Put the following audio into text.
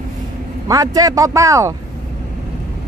Macet total.